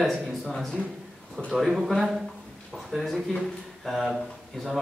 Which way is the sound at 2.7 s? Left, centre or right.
Centre.